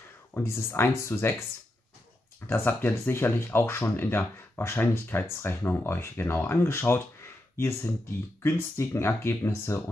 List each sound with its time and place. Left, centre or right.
0.3 s speech: left
2.4 s speech: left